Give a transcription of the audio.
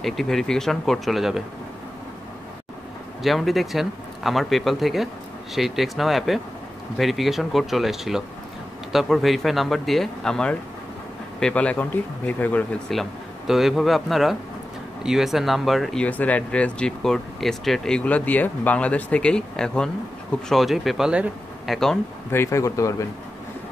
একটি verification code চলে যাবে। যেমনটি দেখছেন, আমার পেপাল থেকে সেই টেক্সটনাও অ্যাপে ভেরিফিকেশন কোড চলে এসেছিলো। তারপর ভেরিফাই নাম্বার দিয়ে আমার পেপাল অ্যাকাউন্টটি ভেরিফাই করে ফেলছিলাম। তো এভাবে আপনারা ইউএসএর নাম্বার, ইউএসের address, zip code, state এইগুলো দিয়ে বাংলাদেশ থেকেই এখন খুব সহজেই পেপালের অ্যাকাউন্ট ভেরিফাই করতে পারবেন।